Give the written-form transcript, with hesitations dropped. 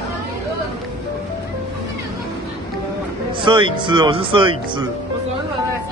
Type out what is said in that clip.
摄影师，我是摄影师。